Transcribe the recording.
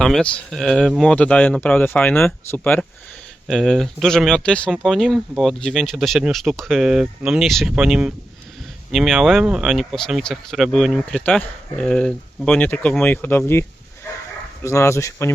Samiec. Młode daje naprawdę fajne, super. Duże mioty są po nim, bo od 9 do 7 sztuk, no mniejszych po nim nie miałem, ani po samicach, które były nim kryte, bo nie tylko w mojej hodowli znalazły się po nim.